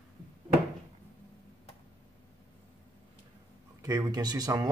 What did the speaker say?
Okay, we can see some